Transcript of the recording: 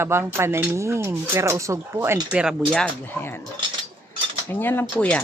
Abang pananim, pera usog po and pera buyag. Ayan. Ganyan lang po yan.